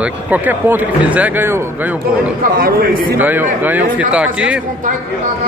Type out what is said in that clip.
Qualquer ponto que fizer, ganha o bolo. Ganha o que tá aqui.